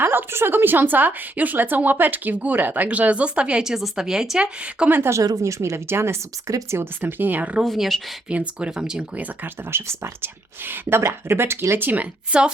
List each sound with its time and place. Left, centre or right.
0.0 s speech: right; by 4.9 s centre
5.2 s speech: right
7.0 s speech: right
7.8 s a woman's voice: centre
8.3 s speech: centre
9.1 s speech: right
9.7 s speech: right